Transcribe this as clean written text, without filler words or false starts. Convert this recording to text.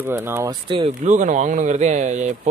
நான் first glue gun வாங்கணுங்கிறதே எப்போ.